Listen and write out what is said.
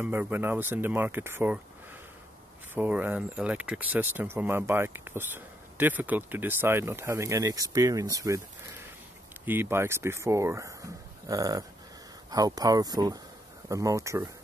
Remember when I was in the market for an electric system for my bike, it was difficult to decide, not having any experience with e-bikes before, how powerful a motor.